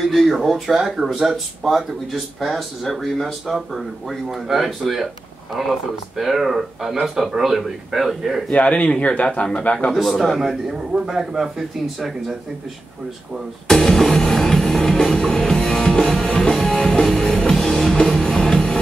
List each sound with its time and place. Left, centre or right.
0.1 s speech: centre
8.5 s speech: left
9.9 s speech: centre
13.7 s music: centre